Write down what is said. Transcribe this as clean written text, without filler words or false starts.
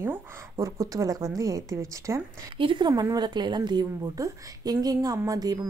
ஒரு குத்து விளக்கு வந்து ஏற்றி வச்சுட்டேன். இருக்கிற மண் விளக்குல எல்லாம் தீபம் போட்டு எங்கெங்கே அம்மா தீபம்.